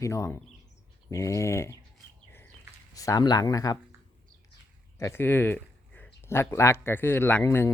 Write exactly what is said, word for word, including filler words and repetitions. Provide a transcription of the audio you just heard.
พี่น้อง นี่ สามหลังนะครับ ก็คือ หลักๆก็คือหลังหนึ่ง.